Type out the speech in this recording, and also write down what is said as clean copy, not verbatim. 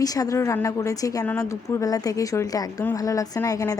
সাধারণ রান্না করেছি, কেননা দুপুরবেলা থেকে শরীরটা একদমই ভালো লাগছে না। এখানে।